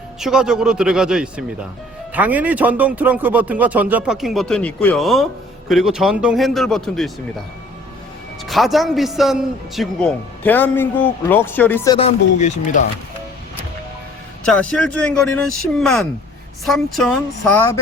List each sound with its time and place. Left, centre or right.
0.2 s a man's voice: centre
8.4 s a man's voice: centre
11.9 s speech: left
14.4 s a man's voice: centre